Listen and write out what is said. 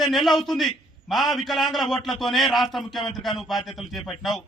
నెలలు అవుతుంది. మా వికలాంగుల ఓట్లతోనే రాష్ట్ర ముఖ్యమంత్రిగా నువ్వు బాధ్యతలు చేపట్టినావు.